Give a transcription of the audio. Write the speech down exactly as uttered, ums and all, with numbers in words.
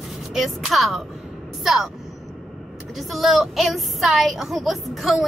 It's called. So, just a little insight on what's going